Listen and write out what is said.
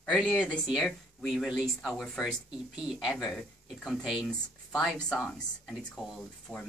Earlier this year, we released our first EP ever. It contains 5 songs and it's called For.